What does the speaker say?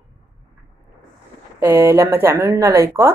لما تعملوا لنا لايكات.